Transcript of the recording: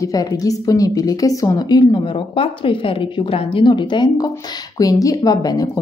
Di ferri disponibili che sono il numero 4, i ferri più grandi non li tengo, quindi va bene.